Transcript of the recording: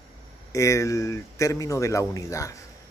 El término de la unidad.